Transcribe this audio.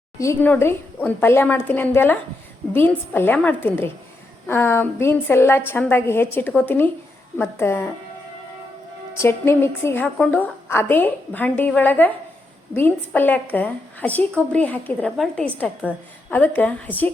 ಈಗ ನೋಡ್ರಿ, ಒಂದು ಪಲ್ಯ ಮಾಡ್ತೀನಿ ಅಂದೆಲ್ಲ, ಬೀನ್ಸ್ ಪಲ್ಯ ಮಾಡ್ತೀನಿ ರೀ. ಬೀನ್ಸ್ ಎಲ್ಲ ಚೆಂದಾಗಿ ಹೆಚ್ಚಿಟ್ಕೋತೀನಿ ಮತ್ತು ಚಟ್ನಿ ಮಿಕ್ಸಿಗೆ ಹಾಕ್ಕೊಂಡು ಅದೇ ಭಾಂಡಿ ಒಳಗೆ ಬೀನ್ಸ್ ಪಲ್ಯಕ್ಕೆ ಹಸಿ ಕೊಬ್ಬರಿ ಹಾಕಿದ್ರೆ ಭಾಳ ಟೇಸ್ಟ್ ಆಗ್ತದೆ. ಅದಕ್ಕೆ ಹಸಿ.